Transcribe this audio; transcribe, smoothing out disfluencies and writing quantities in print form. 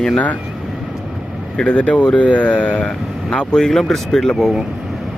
கிட்டத்தட்ட ஒரு 40 கிலோமீட்டர் ஸ்பீடில் போகும்.